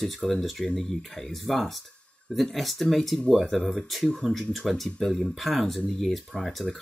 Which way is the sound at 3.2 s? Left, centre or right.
Centre.